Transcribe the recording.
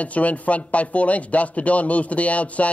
Are in front by 4 lengths. Dusk to Dawn moves to the outside.